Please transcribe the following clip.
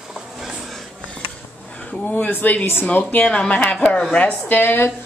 Ooh, this lady's smoking. I'm gonna have her arrested.